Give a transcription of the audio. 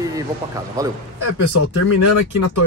E vou pra casa, valeu. É, pessoal, terminando aqui na Toyota.